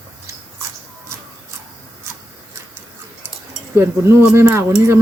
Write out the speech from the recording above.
ส่วนปุนนู่ก็ไม่มากวันนี้ก็